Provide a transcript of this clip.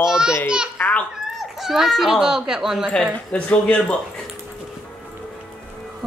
All day. Ow! She wants you to go get one with her. Let's go get a book.